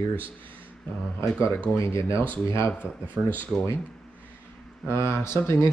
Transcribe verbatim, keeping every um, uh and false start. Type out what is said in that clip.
Years. Uh, I've got it going again now, so we have the, the furnace going. Uh, something